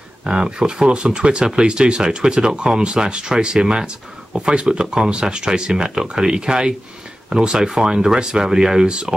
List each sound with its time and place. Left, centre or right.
0.2 s speech: centre